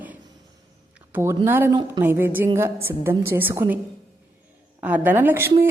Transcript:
పూర్ణాలను నైవేద్యంగా సిద్ధం చేసుకుని ఆ ధనలక్ష్మి.